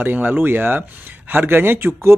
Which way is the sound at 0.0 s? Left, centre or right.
Right.